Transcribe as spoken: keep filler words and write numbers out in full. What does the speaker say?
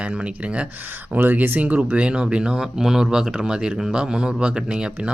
Join பண்ணிக்கிறீங்க. உங்களுக்கு guessing group வேணும் அப்படின்னா முந்நூறுரூபா கட்டுற மாதிரி இருக்குன்பா. முந்நூறுரூபா கட்டினீங்க அப்படின்னா.